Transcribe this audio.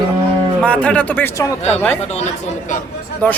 মাথাটা তো বেশ চমৎকার ভাই। মাথাটা অনেক চমৎকার।